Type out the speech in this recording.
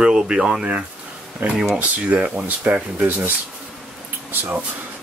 Grill will be on there, and you won't see that when it's back in business. So.